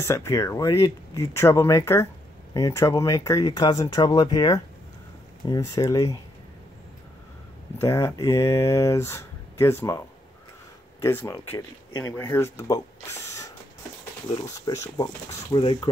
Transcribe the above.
Up here. What are you, you troublemaker? Are you a troublemaker? You causing trouble up here? You silly. That is Gizmo. Gizmo kitty. Anyway, here's the box. Little special box where they grow.